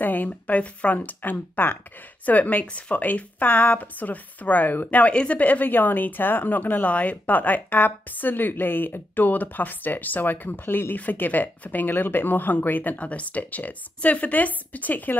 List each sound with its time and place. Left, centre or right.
0.0 s a woman's voice: left